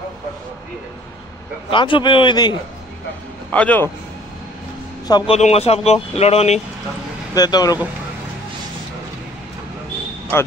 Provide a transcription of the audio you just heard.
कहाँ छुपी हुई थी? आ जाओ, सबको दूंगा, सबको, लड़ो नहीं, देता हूँ, रुको। आ।